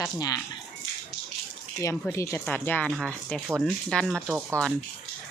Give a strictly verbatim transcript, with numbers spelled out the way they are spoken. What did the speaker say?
ตัดหญ้า เตรียมเพื่อที่จะตัดหญ้านะคะ แต่ฝนดันมาตกก่อน